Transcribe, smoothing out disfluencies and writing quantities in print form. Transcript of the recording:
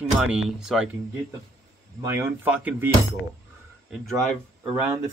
money so I can get my own fucking vehicle and drive around the